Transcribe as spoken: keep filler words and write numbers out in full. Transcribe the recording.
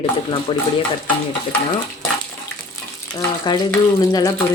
எடுத்துக்கலாம். பொடி பொடியாக கட் பண்ணி எடுத்துக்கலாம். கடுகு உளுந்தெல்லாம் பொரி.